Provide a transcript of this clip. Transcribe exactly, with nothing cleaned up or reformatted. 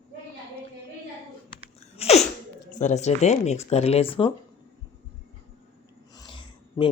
સરસ રીતે મિક્સ કરી લઈશું.